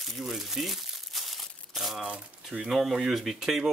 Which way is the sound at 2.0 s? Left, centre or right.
Right.